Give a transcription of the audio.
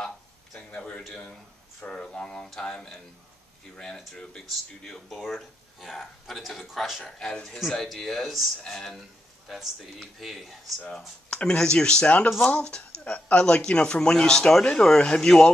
Thing that we were doing for a long, long time, and he ran it through a big studio board. Yeah, put it through the crusher. Added his ideas, and that's the EP. So, I mean, has your sound evolved? Like, you know, from when you started, or have you